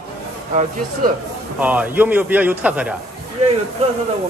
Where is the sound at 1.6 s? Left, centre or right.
Centre.